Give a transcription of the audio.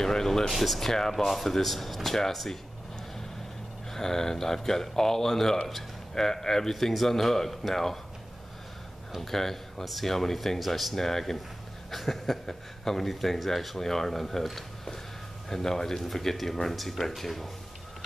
Get ready to lift this cab off of this chassis, and I've got it all unhooked. Everything's unhooked now. Okay, let's see how many things I snag and how many things actually aren't unhooked. And no, I didn't forget the emergency brake cable.